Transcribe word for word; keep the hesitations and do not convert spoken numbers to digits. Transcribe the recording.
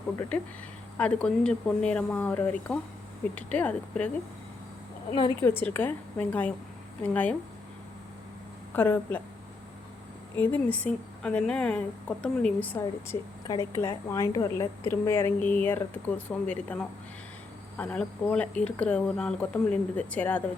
போட்டுட்டு அது கொஞ்சம் பொன்னிறமாக ஆகிற வரைக்கும் விட்டுட்டு, அதுக்கு பிறகு நறுக்கி வச்சுருக்க வெங்காயம் வெங்காயம் கருவேப்பிலை. இது மிஸ்ஸிங். அது என்ன, கொத்தமல்லி மிஸ் ஆகிடுச்சி, கிடைக்கல, வாங்கிட்டு வரல. திரும்ப இறங்கி ஏறுறதுக்கு ஒரு சோம்பேறித்தனம், அதனால் போகல. இருக்கிற ஒரு நாலு கொத்தமல்லி இருந்தது, சரி அதை.